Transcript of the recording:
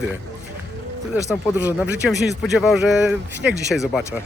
To zresztą podróże. No w życiu bym się nie spodziewał, że śnieg dzisiaj zobaczę.